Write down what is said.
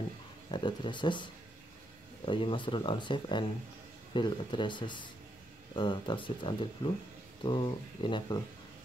Add addresses, you must run on save and fill addresses, tap switch until blue to enable.